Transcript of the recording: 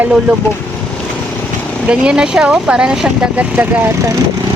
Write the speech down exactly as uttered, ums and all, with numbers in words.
Lulubog. Ganyan na siya oh, para na siyang dagat-dagatan.